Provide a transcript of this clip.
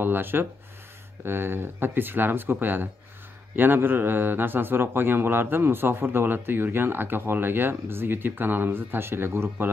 Faollashib, подписчик larimiz ko'payadi. Yana bir narsani so'rab qolgan bo'lardim. Musofir davlatda yurgan akaxonlarga bizni YouTube kanalimizni tashlanglar, gruppalar.